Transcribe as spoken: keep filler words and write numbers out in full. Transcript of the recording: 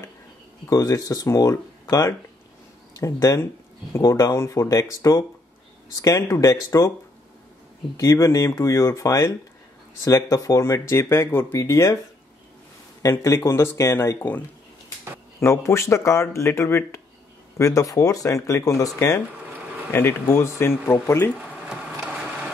because it's a small card, and then go down for desktop, scan to desktop, give a name to your file, select the format JPEG or P D F and click on the scan icon. Now push the card little bit with the force and click on the scan, and it goes in properly.